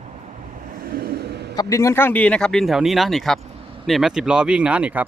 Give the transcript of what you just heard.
ครับดินค่อนข้างดีนะครับ ดินแถวนี้นะนี่ครับนี่แม่10ล้อวิ่งนะนี่ครับ